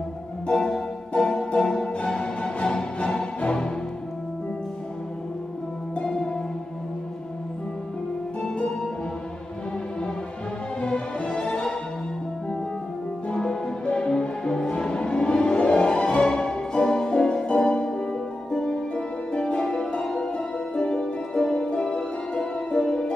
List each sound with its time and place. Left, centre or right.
0.5 s music: left
6.0 s music: centre
10.8 s music: left
13.3 s music: centre